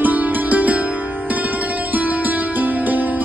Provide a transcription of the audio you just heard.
(no speech)